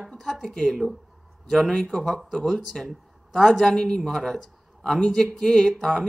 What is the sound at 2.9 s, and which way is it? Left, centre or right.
Speech, centre.